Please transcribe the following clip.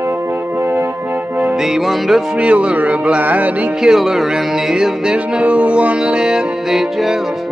They want a thriller, a bloody killer, and if there's no one left, they just